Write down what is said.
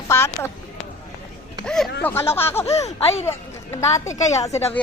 Pato. Loka-loka ako. Ay, dati kaya sinabi.